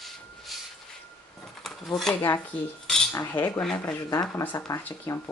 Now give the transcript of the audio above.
Vou pegar aqui a régua, né, pra ajudar, como essa parte aqui é um